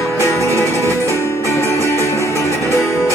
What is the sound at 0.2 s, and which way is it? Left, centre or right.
Music, left.